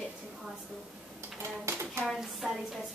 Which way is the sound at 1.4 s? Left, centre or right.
Right.